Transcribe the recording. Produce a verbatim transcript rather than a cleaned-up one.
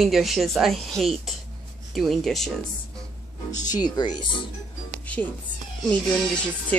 Dishes. I hate doing dishes. She agrees. She hates me doing dishes too.